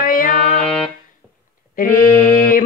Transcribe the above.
रे.